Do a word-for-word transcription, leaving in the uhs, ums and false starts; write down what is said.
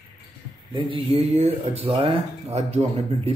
लेकिन जी ये ये अज्जा हैं आज जो हमने भिंडी।